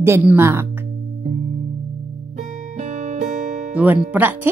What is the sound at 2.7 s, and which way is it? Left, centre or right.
Music, right.